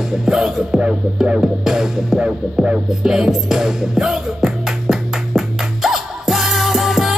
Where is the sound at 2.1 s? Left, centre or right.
Right.